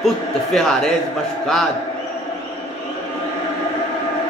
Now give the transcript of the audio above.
Puta, Ferrarese machucado.